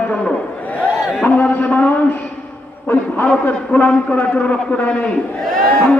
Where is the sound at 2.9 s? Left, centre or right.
Left.